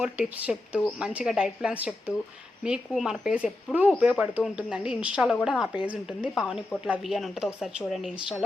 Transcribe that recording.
Tips చెప్తూ, మంచిగా diet plans చెప్తూ మీకు మన పేజ్ ఎప్పుడూ ఉపయోగపడుతూ ఉంటుందండి. ఇన్స్టాలో కూడా నా పేజ్ ఉంటుంది, పావని పొట్ల వి అని ఉంటుంది, ఒకసారి చూడండి ఇన్స్టాలో.